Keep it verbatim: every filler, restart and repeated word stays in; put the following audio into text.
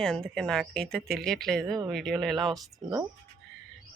అందుకే నాకైతే తెలియట్లేదు వీడియోలో ఎలా వస్తుందో.